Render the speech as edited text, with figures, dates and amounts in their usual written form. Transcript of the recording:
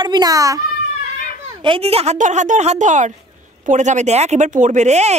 পারবি না। এইদিকে হাত ধর, হাত ধর, হাত ধর, পড়ে যাবে। দেখ এবার পড়বে রে।